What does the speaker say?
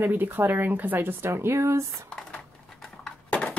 To be decluttering because I just don't use.